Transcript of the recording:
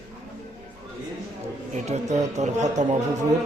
এটা তো তোর ফাতেমা ফুফুর।